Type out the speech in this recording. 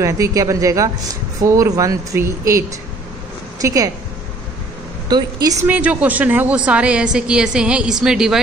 है, तो ये क्या बन जाएगा 4138। ठीक है, तो इसमें जो क्वेश्चन है वो सारे ऐसे की ऐसे हैं, इसमें डिवाइड।